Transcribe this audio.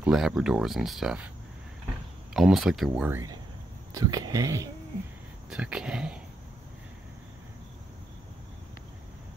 Labradors and stuff. Almost like they're worried. It's okay. It's okay.